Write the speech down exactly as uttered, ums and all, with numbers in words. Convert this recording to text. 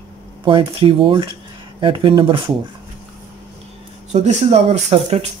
point three volt at pin number four. So this is our circuit.